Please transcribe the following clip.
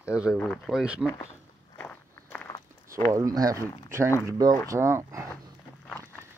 As a replacement, so I didn't have to change belts out.